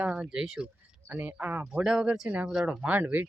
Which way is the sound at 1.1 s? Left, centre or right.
Right.